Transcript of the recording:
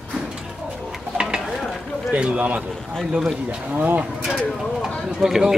ပြန်ယူသွားမှာဆိုတော့ အဲ့လောဘကြည့်တာအော်။ You can.